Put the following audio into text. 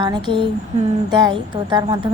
অনেকেই দেয়, তো তার মাধ্যমে।